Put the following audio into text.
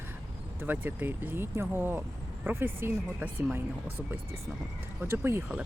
20-літнього професійного та сімейного особистісного. Отже, поїхали.